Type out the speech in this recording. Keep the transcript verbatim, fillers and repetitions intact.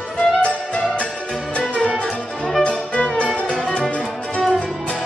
(no speech)